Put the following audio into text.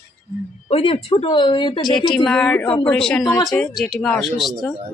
ওই যে ছোট জেঠিমার অপারেশন হয়েছে, জেঠিমা অসুস্থ।